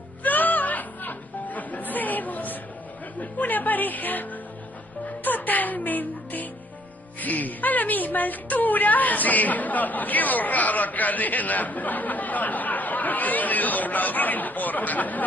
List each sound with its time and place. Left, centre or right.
0.2 s music: left
7.2 s speech: left